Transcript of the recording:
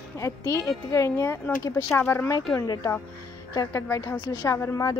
എത്തിക്കഴിഞ്ഞ് നോക്കിയപ്പോൾ ഷവർമ്മയൊക്കെ ഉണ്ട് കേട്ടോ. കിഴക്കൻ വൈറ്റ് ഹൗസിൽ ഷവർമ്മ.